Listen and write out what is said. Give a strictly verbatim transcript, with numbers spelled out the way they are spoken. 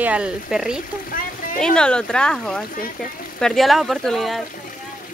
Al perrito y no lo trajo, así es que perdió las oportunidades.